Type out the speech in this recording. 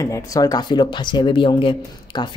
That's all. काफ़ी लोग फंसे हुए भी होंगे, काफ़ी।